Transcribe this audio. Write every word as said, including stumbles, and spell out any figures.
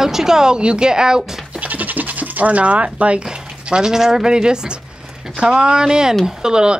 Out you go. You get out. Or not. Like, why doesn't everybody just come on in? A little